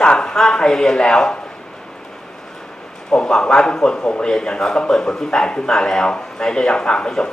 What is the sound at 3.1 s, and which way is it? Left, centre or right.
Speech, centre.